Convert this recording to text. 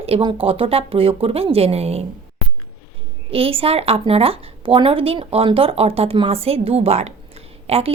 এবং কতটা প্রয়োগ করবেন জেনে নিন। এই সার আপনারা 15 দিন অন্তর অর্থাৎ মাসে দুবার 1।